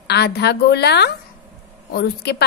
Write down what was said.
आधा गोला और उसके